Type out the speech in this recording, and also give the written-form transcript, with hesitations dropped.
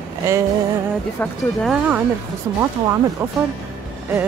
ديفاكتو ده عامل خصومات، هو عامل offer.